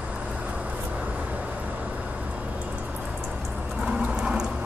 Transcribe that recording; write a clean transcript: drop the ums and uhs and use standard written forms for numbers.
(no speech)